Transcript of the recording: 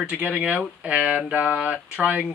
To getting out and trying.